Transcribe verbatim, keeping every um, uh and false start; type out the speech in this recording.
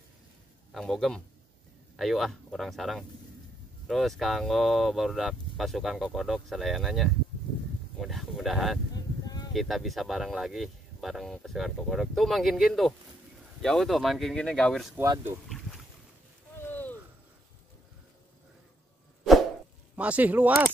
Kang Bogem. Ayo ah, orang sarang. Terus kanggo barudak pasukan Kokodok sadayananya. Mudah-mudahan kita bisa bareng lagi bareng pasukan Kokodok. Tuh Mang Kin tuh. Jauh tuh Mang Kin gini gawir squad tuh. Masih luas.